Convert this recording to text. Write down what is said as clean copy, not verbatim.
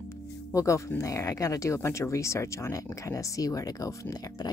We'll go from there. I got to do a bunch of research on it and kind of see where to go from there. But I